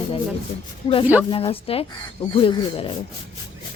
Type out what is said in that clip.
দাঁড়িয়েছে। পুরো সজনা গাছটায় ও ঘুরে ঘুরে বেড়াবে।